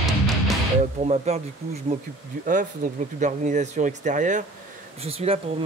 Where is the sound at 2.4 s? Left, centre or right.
Right.